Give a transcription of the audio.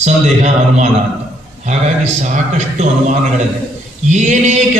ಸಂದೇಹ, ಅನುಮಾನ ಅಂತ. ಹಾಗಾಗಿ ಸಾಕಷ್ಟು ಅನುಮಾನಗಳಿದೆ. ಏನೇ.